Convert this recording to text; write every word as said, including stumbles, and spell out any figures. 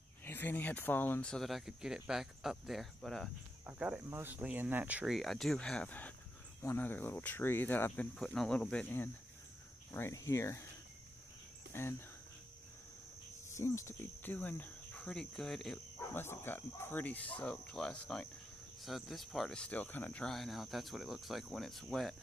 If any had fallen, so that I could get it back up there. But uh, I've got it mostly in that tree. I do have one other little tree that I've been putting a little bit in right here, and seems to be doing pretty good. It must have gotten pretty soaked last night, so this part is still kind of drying out. That's what it looks like when it's wet.